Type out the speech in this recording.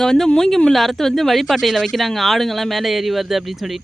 வந்து மூங்கி முள் அறுத்து வந்து வழிபாட்டையில் வைக்கிறாங்க, ஆடுங்கெல்லாம் மேலே ஏறி வருது அப்படின்னு சொல்லிட்டு.